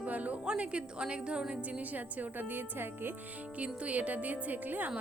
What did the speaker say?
বলো, অনেকে অনেক ধরনের জিনিস আছে ওটা দিয়ে ছেঁকে, কিন্তু এটা দিয়ে ছেঁকলে আমার।